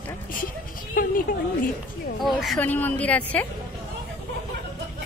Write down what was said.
শনি মন্দির। ও শনি মন্দির আছে।